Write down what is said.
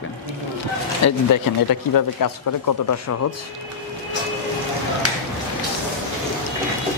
এই দেখেন এটা কিভাবে কাজ করে, কতটা সহজ।